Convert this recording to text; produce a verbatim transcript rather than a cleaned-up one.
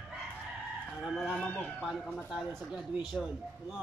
Para malaman mo kung paano ka matalo sa graduation. Come on.